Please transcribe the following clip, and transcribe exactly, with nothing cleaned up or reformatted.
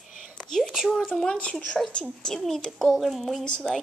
You two are the ones who tried to give me the golden wings so that I